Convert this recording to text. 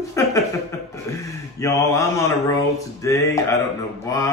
Y'all, I'm on a roll today. I don't know why.